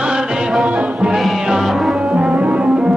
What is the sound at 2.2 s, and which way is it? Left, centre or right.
Music, right.